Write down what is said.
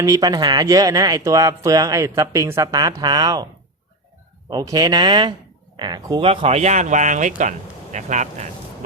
มีปัญหาเยอะนะไอตัวเฟืองไอสปริงสตาร์ทเท้า โอเคนะ ครูก็ขออนุญาตวางไว้ก่อนนะครับ